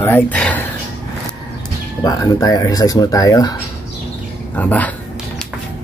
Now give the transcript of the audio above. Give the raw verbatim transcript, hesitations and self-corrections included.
Alright. Aba, ano tayo? Exercise muna tayo. Aba.